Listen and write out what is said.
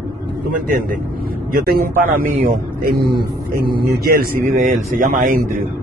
¿Tú me entiendes? Yo tengo un pana mío en New Jersey, vive él, se llama Andrew.